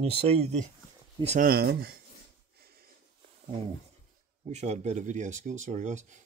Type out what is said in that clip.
You see this arm. Oh, wish I had better video skills, sorry guys.